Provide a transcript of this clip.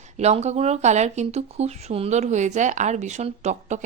লঙ্কা গুঁড়োর কালার কিন্তু খুব সুন্দর হয়ে যায় আর ভীষণ টকটকে।